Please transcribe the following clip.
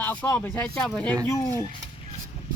เอากล้องไปใช้เจ้าไปแฮงอยู่